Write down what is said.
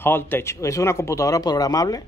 Haltech. Es una computadora programable.